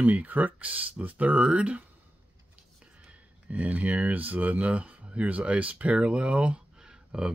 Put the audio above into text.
Jimmy Crooks the third. And here's the ice parallel of